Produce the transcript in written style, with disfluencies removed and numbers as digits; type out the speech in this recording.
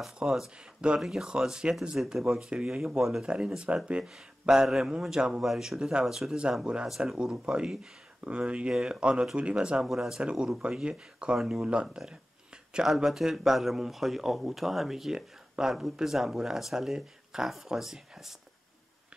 قفقاز دارای خاصیت ضد باکتریایی بالاتری نسبت به بره‌موم جمع‌آوری شده توسط زنبور عسل اروپایی آناتولی و زنبور عسل اروپایی کارنیولان داره که البته بره‌موم های آهوتا همگی مربوط به زنبور عسل قفقازی هست.